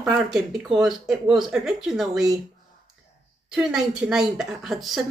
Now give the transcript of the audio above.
Bargain, because it was originally $2.99, but it had 7